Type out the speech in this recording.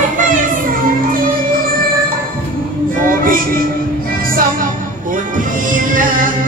我必心滿意。